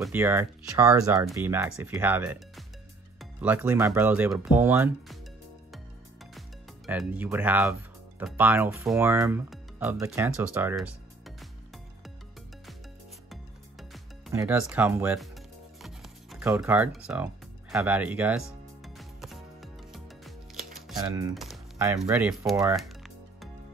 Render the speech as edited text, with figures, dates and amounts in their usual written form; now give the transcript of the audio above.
With your Charizard VMAX if you have it. Luckily, my brother was able to pull one, and you would have the final form of the Kanto starters. And it does come with the code card, so have at it, you guys. And I am ready for